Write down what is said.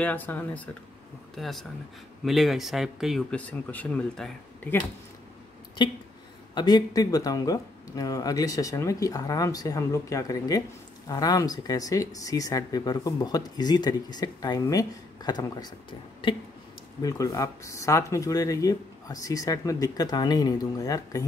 आसान है सर, बहुत आसान है, मिलेगा इस टाइप का यूपीएससी में क्वेश्चन मिलता है, ठीक है। ठीक, अभी एक ट्रिक बताऊंगा अगले सेशन में कि आराम से हम लोग क्या करेंगे, आराम से कैसे CSAT paper को बहुत इजी तरीके से टाइम में ख़त्म कर सकते हैं, ठीक। बिल्कुल आप साथ में जुड़े रहिए, CSAT में दिक्कत आने ही नहीं दूंगा यार कहीं।